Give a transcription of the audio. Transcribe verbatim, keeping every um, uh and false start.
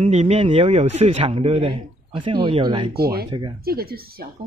里面也有市场，对不对？好像我有来过这个。这个就是小公。